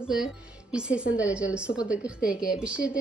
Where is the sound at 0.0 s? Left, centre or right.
Centre.